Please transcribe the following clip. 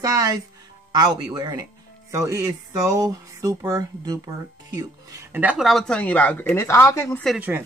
Size, I'll be wearing it. So it is so super duper cute. And that's what I was telling you about. And it's all came from Cititrends.